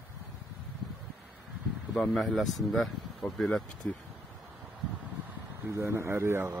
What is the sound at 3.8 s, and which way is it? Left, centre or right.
Speech, centre.